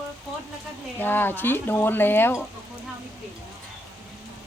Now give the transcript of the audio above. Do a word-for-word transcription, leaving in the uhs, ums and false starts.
โคตรแล้วก็แล้ว ย่าชิโดนแล้ว คนเฮาไม่เป็นเนาะ